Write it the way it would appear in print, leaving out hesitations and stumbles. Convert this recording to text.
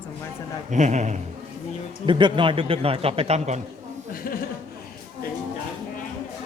สมัยสดา ดึกๆหน่อยดึกๆหน่อยกลับไปตามก่อน